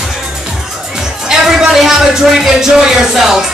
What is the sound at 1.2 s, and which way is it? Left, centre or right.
Music, centre.